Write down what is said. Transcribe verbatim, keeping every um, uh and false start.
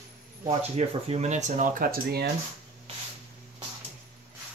Watch it here for a few minutes and I'll cut to the end.